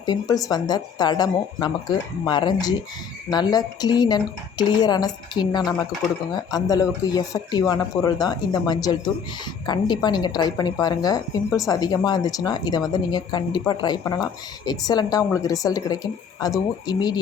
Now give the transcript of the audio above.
Pimples வந்த தடமும் நமக்கு மறைஞ்சி நல்ல க்ளீன் அண்ட் கிளியரான ஸ்கின்னாக நமக்கு கொடுக்குங்க. அந்தளவுக்கு எஃபெக்டிவான பொருள் தான் இந்த மஞ்சள் தூள். கண்டிப்பாக நீங்கள் ட்ரை பண்ணி பாருங்கள். பிம்பிள்ஸ் அதிகமாக இருந்துச்சுன்னா இதை வந்து நீங்கள் கண்டிப்பாக ட்ரை பண்ணலாம். எக்ஸலண்ட்டாக உங்களுக்கு ரிசல்ட் கிடைக்கும். அதுவும்.